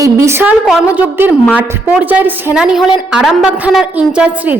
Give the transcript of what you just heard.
এই বিশাল কর্মযজ্ঞের মাঠ পর্যায়ের সেনানী হলেন আরামবাগ থানার ইনচার্জ শ্রী।